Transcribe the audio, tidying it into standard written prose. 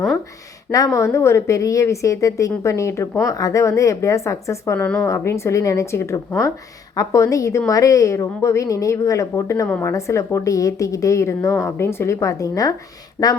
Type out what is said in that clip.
நாம் வந்து ஒரு பெரிய விஷயத்தை திங்க் பண்ணிகிட்டு இருப்போம். அதை வந்து எப்படியாவது சக்ஸஸ் பண்ணணும் அப்படின்னு சொல்லி நினச்சிக்கிட்டு இருப்போம். அப்போ வந்து இது மாதிரி ரொம்பவே நினைவுகளை போட்டு நம்ம மனசில் போட்டு ஏற்றிக்கிட்டே இருந்தோம் அப்படின்னு சொல்லி பார்த்திங்கன்னா, நாம்.